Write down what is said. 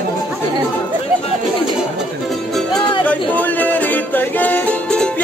Kay pollerita.